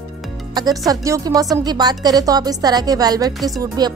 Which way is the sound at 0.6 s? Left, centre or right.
Centre.